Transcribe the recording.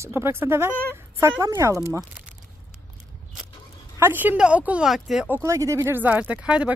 Toprak sen de ver. Saklamayalım mı? Hadi şimdi okul vakti. Okula gidebiliriz artık. Hadi bak.